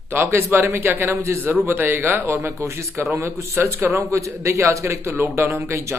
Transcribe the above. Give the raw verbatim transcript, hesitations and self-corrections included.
तो आपका इस बारे में क्या कहना है मुझे जरूर बताइएगा। और मैं कोशिश कर रहा हूँ, मैं कुछ सर्च कर रहा हूँ कुछ। देखिए आजकल एक तो लॉकडाउन, हम कहीं जा